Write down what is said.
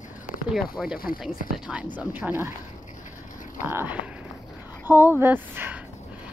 3 or 4 different things at a time. So I'm trying to hold this.